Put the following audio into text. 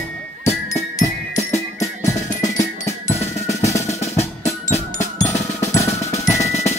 (no speech)